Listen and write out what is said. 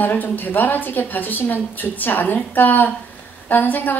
나를 좀 되바라지게 봐주시면 좋지 않을까라는 생각을.